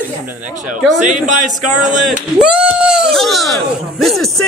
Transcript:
Come to the next show. Saved by Scarlet! Woo! Hello! This is